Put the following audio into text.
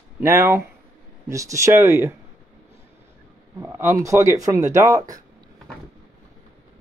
Now, just to show you, unplug it from the dock.